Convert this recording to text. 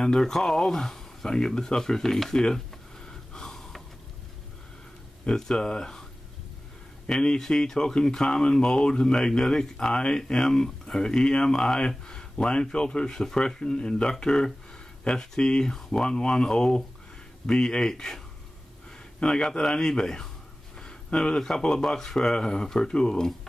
And they're called, if I can get this up here so you can see it, it's NEC Token Common Mode Magnetic EMI Line Filter Suppression Inductor ST110BH. And I got that on eBay. And it was a couple of bucks for two of them.